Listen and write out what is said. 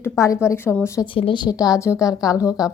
একটু পারিবারিক সমস্যা ছিলেন, সেটা আজ হোক আর কাল হোক।